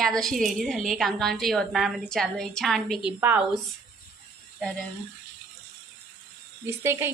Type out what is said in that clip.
आज अशी रेडी झाली आहे, कारण का आमच्या यवतमाळमध्ये चालू आहे छानपैकी पाऊस. तर दिसते काही.